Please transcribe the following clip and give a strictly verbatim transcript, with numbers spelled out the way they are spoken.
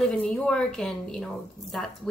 Live in New York, and you know that.